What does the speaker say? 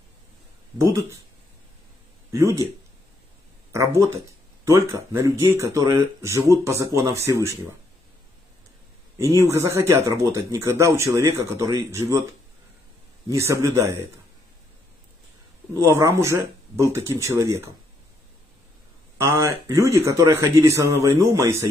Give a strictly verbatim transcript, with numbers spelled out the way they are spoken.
Будут люди работать только на людей, которые живут по законам Всевышнего. И не захотят работать никогда у человека, который живет, не соблюдая это. Ну, Авраам уже был таким человеком. А люди, которые ходили со мной на войну, Моисей,